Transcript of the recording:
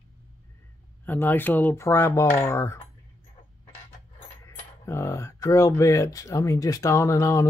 A nice little pry bar. Drill bits. I mean, just on and on.